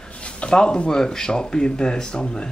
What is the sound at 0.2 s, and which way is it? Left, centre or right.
Speech, left.